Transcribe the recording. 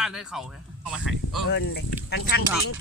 านเลยเขาเอามาให้ เออ เออ ทั้งๆ เอง